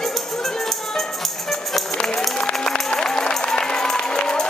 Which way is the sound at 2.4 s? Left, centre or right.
Centre.